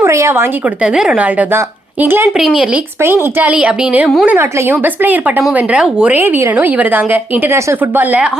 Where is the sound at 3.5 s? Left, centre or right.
Centre.